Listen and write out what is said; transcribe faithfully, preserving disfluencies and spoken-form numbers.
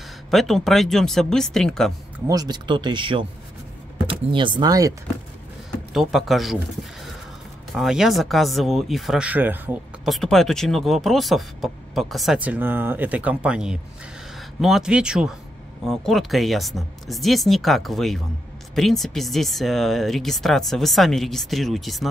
Поэтому пройдемся быстренько. Может быть, кто-то еще не знает, то покажу. А я заказываю Yves Rocher. Поступает очень много вопросов по, по касательно этой компании. Но отвечу коротко и ясно. Здесь не как в Avon. В принципе, здесь регистрация. Вы сами регистрируетесь на